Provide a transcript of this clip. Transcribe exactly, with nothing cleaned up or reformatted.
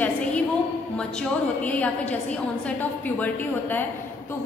जैसे ही वो मच्योर होती है या फिर जैसे ही onset of puberty होता है तो।